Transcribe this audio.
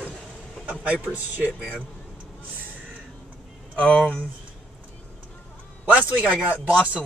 I'm hyper as shit, man. Last week I got Boston.